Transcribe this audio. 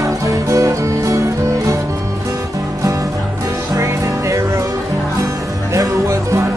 The straight and narrow never was my.